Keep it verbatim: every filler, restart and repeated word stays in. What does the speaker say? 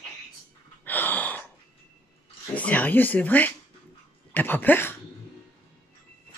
Oh, sérieux, c'est vrai? T'as pas peur?